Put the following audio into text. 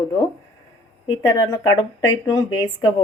ಈ ಥರನೂ ಕಡುಬು ಟೈಪ್ನು ಬೇಯಿಸ್ಕೋಬೋದು.